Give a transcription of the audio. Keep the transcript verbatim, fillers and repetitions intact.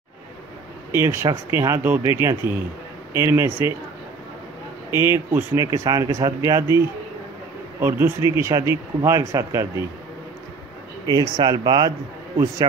एक शख्स के यहाँ दो बेटियाँ थीं। इनमें से एक उसने किसान के साथ ब्याह दी और दूसरी की शादी कुम्हार के साथ कर दी। एक साल बाद उस।